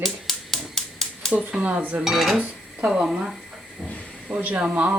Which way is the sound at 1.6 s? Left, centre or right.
Right.